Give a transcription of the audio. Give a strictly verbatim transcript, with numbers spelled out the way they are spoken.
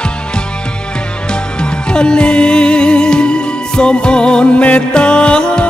អលីសូមអូនមេត្តា។